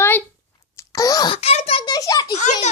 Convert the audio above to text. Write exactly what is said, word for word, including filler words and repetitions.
Evet arkadaşlar, iki.